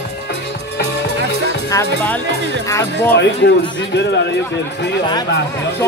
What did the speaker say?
اول آقای گرزی بره برای برفی، آقای مهدیان.